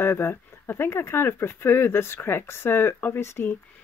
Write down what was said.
Over. I think I kind of prefer this crack, so obviously